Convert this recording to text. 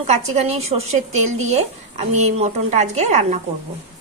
কাচ্চিখানি সর্ষের তেল দিয়ে আমি এই মটনটা আজকে রান্না করব।